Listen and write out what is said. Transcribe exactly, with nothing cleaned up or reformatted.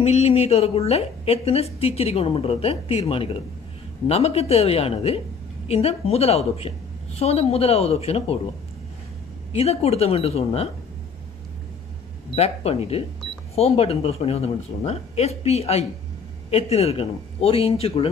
Milli மீட்டருக்குள்ள எத்தனை stitch இருக்கணும்ன்றதை தீர்மானிக்கிறது. நமக்கு தேவையானது இந்த முதலாவது ஆப்ஷன். ஸோ அந்த முதலாவது ஆப்ஷனை போடுவோம். இதை கொடுத்தோம்னு சொன்னால் பேக் பண்ணிவிட்டு home button press பண்ணி வந்தோம்னு சொன்னால் எஸ்பிஐ எத்தனை இருக்கணும் ஒரு இன்ச்சுக்குள்ள.